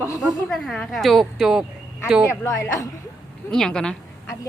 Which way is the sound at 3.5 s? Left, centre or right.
Centre.